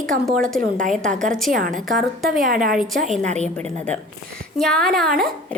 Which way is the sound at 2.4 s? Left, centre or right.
Right.